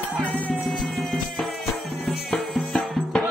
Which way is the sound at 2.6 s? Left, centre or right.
Centre.